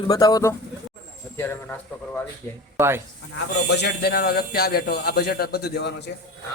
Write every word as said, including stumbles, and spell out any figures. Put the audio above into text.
બતાવો તો. અત્યારે અમે નાસ્તો કરવા આવી ગયા ભાઈ. અને આપણો બજેટ દેનારો વ્યક્તિ આ બેઠો. આ બજેટ બધું દેવાનું છે.